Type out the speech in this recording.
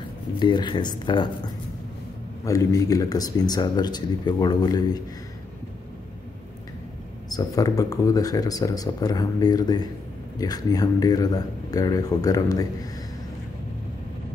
ډېر ښایسته معلومیږي، لکه سپین څادر چې دې پرې غوړولی وي. سفر به کوو د خیره سره، سفر هم ډېر دی، یخني هم ډېره ده، ګاډی خو ګرم دی.